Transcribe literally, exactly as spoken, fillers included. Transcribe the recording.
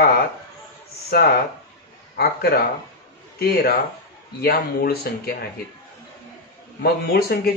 पाच, सात, अकरा, तेरा या मूळ संख्या आहेत. मग मूळ संख्येची.